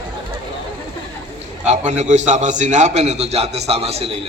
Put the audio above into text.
આપણને કોઈ શાબાશી ના આપે ને તો જાતે શાબાશી લઈ લે.